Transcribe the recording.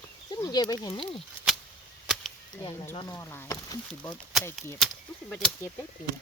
ซุมนี้เยอะไปเห็นนี่ เลี้ยงแล้วเนาะ หน่อหลาย มันสิบ่ได้เก็บ มันสิบ่ได้เก็บได้ปีนี้